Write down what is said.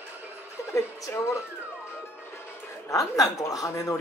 めっちゃおもろい。なんなんこの羽の。